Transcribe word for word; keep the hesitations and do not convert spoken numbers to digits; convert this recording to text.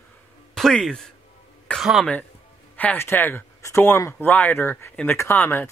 Please comment hashtag Storm Rider in the comments.